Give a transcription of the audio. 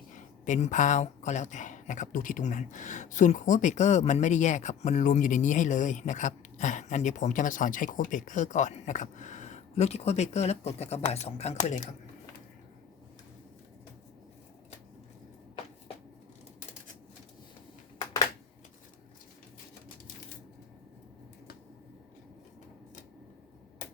เป็นพาวก็แล้วแต่นะครับ ดูที่ตรงนั้น ส่วน Code Breaker มันไม่ได้แยกครับ มันรวมอยู่ในนี้ให้เลยนะครับ อ่ะงั้นเดี๋ยวผมจะมาสอนใช้ Code Breaker ก่อนนะครับ เลือกที่ Code Breaker แล้วกดกากบาท2ครั้งเข้าไปเลยครับ